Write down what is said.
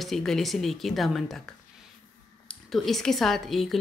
से गले से लेके दामन तक। तो इसके साथ एक।